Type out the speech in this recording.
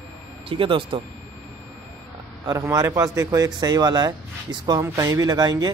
ठीक है दोस्तों। और हमारे पास देखो एक सही वाला है, इसको हम कहीं भी लगाएंगे।